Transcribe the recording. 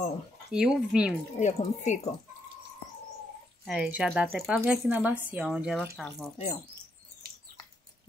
E o vinho. Olha como fica, ó. É, já dá até pra ver aqui na bacia onde ela tava, ó. Aí, ó.